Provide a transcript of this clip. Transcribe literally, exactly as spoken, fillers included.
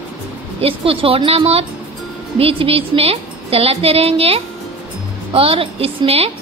इसको छोड़ना मत, बीच बीच में चलाते रहेंगे और इसमें।